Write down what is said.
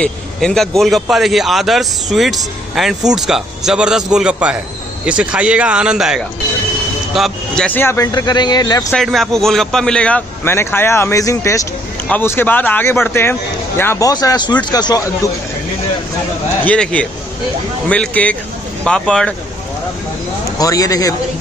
इनका गोलगप्पा देखिए, आदर्श sweets and foods का ज़बरदस्त गोलगप्पा है, इसे खाइएगा आनंद आएगा। तो आप जैसे ही आप एंटर करेंगे लेफ्ट साइड में आपको गोलगप्पा मिलेगा, मैंने खाया, अमेजिंग टेस्ट। अब उसके बाद आगे बढ़ते हैं, यहाँ बहुत सारा स्वीट्स का ये देखिए मिल्क केक, पापड़, और ये देखिए।